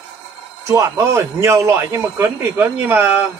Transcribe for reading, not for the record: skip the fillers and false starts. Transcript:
Chuẩn thôi, nhiều loại nhưng mà cấn thì cấn, nhưng mà.